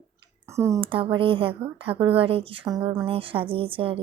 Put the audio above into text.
তারপরে দেখো ঠাকুর ঘরে কি সুন্দর মানে সাজিয়েছে আর।